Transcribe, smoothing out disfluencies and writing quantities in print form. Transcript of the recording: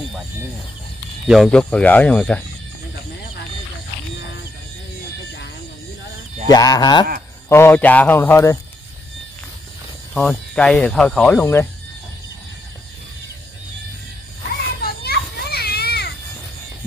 Vô một chút rồi gỡ nha mà coi. Trà hả? Ô trà không thôi đi. Thôi cây thì thôi khỏi luôn đi.